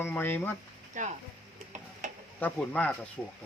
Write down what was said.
ใหม่หมด จ้า ถ้าผุนมากกับสวก